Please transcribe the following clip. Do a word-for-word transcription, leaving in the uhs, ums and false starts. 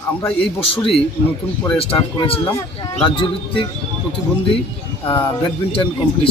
আমরা এই বছরই নতুন করে স্টার্ট করেছিলাম রাজ্যভিত্তিক প্রতিবন্ধী ব্যাডমিন্টন কম্পিটিশন।